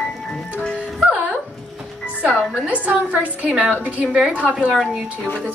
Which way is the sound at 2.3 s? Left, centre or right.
Right.